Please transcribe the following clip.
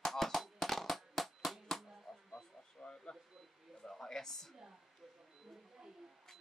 Os. Os, os, os, os lah. Double OS.